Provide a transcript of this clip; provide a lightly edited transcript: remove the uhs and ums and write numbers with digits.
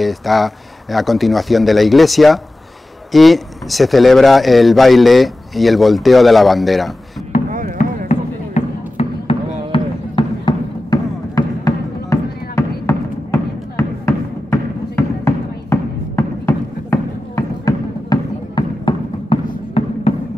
Está a continuación de la iglesia y se celebra el baile y el volteo de la bandera.